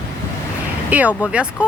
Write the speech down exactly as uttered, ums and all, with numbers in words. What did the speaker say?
І обов'язково.